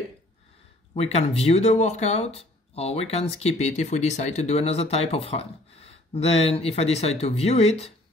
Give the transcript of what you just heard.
We can view the workout or we can skip it if we decide to do another type of run. Then if I decide to view it,